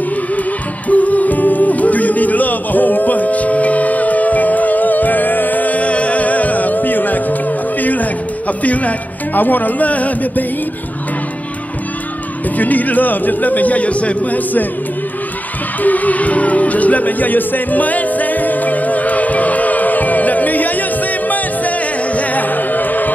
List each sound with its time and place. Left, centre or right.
0.8 s music: left
12.5 s a man's voice: left
15.8 s music: left